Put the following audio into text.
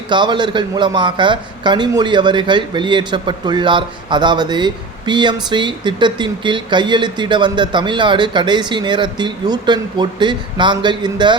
காவலர்கள் மூலமாக கனிமொழி அவர்கள் வெளியேற்றப்பட்டுள்ளார். அதாவது PM Sri திட்டத்தின் கீழ் கையெழுத்திட வந்த தமிழ்நாடு கடைசி நேரத்தில் யூடர்ன் போட்டு நாங்கள் இந்த